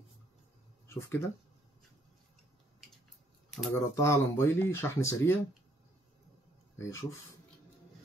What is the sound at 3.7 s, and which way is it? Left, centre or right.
Speech, centre.